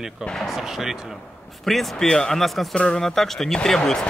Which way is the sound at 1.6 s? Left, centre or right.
Centre.